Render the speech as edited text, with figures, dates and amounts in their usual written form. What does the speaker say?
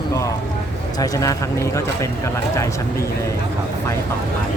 ก็ ชัยชนะครั้งนี้ก็จะเป็นกำลังใจชั้นดีในไฟต์ต่อไป